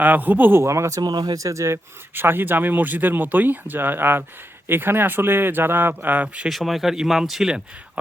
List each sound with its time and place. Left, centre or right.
0.0 s speech: right
1.0 s speech: right; by 6.5 s centre
6.5 s speech: centre